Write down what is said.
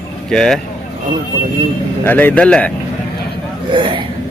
അല്ല, ഇതല്ലേ?